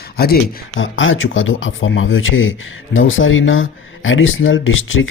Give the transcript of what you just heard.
આજે આ ચુકાદો આપવામાં આવ્યો છે. નવસારીના એડિશનલ ડિસ્ટ્રિક્ટ.